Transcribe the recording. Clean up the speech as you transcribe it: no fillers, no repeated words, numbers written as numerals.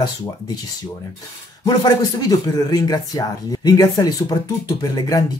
La sua decisione. Voglio fare questo video per ringraziarli soprattutto per le grandi